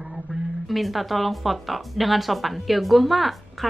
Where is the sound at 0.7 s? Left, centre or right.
Centre.